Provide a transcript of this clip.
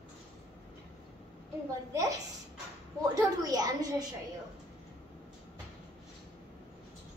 And like this. Well, don't do it yet. I'm just gonna show you.